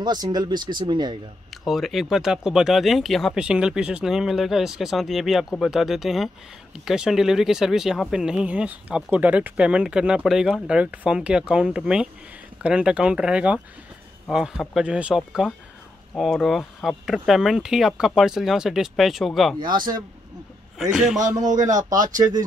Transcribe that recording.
Single piece किसी में नहीं आएगा। और एक बात आपको बता दें कि यहाँ पे सिंगल पीसेस नहीं मिलेगा। इसके साथ ये भी आपको बता देते हैं कि cash on delivery की सर्विस यहाँ पे नहीं है, आपको डायरेक्ट पेमेंट करना पड़ेगा, डायरेक्ट फॉर्म के अकाउंट में, करंट अकाउंट रहेगा आपका जो है शॉप का। और आफ्टर पेमेंट ही आपका पार्सल यहाँ से डिस्पैच होगा। यहाँ से ऐसे माल मंगाओगे ना, 5-6 दिन।